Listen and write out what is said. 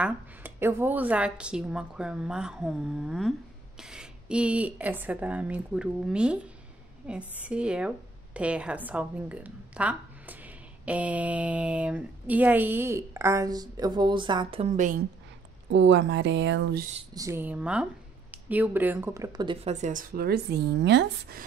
Eu vou usar aqui uma cor marrom e essa é da Amigurumi, esse é o Terra, salvo engano, tá? E aí, eu vou usar também o amarelo gema e o branco para poder fazer as florzinhas.